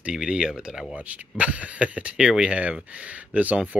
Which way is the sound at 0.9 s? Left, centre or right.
Right.